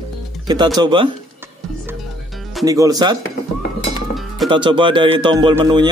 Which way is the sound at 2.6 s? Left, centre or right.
Centre.